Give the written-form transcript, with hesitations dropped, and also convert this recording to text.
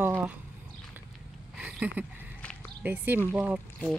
ได้ซิมบ่ปลูก